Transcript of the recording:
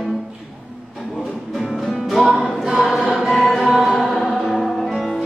Guantanamera.